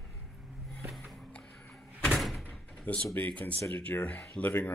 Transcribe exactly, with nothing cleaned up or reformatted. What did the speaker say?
This would be considered your living room.